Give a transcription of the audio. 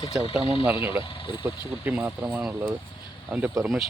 ചവിട്ടാമോന്ന് അറിഞ്ഞൂടാ. ഒരു കൊച്ചുകുട്ടി മാത്രമാണുള്ളത്. അവന്റെ പെർമിഷൻ.